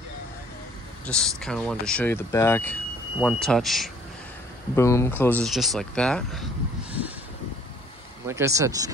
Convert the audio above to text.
Just kind of wanted to show you the back. One touch, boom, closes just like that. Like I said, just